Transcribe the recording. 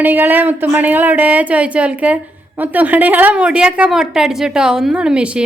മുത്തുമണികളെവിടെ ചോദിച്ചോൽക്ക് മുത്തുമണികളെ മുടിയൊക്കെ മൊട്ടടിച്ചിട്ടോ. ഒന്നാണ് മെഷീൻ.